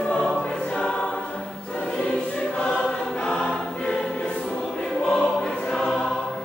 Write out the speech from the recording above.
我回家，这应许何等甘甜，耶稣领我回家。